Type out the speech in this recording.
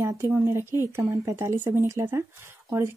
यहाँ थे वो हमने रखे, एक का मान 45 अभी निकला था और।